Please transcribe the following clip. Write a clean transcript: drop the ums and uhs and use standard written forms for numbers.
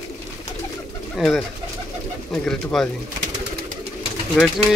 ये देख, ये ग्रिट पाजी, ग्रिट।